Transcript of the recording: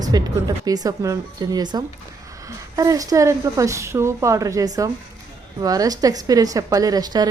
పెట్టుకుంటూ piece of journey చేసాం. ఆ రెస్టారెంట్లో first soup order చేసాం. వరస్ట్ ఎక్స్పీరియన్స్ చెప్పాలి. రెస్టారెంట్.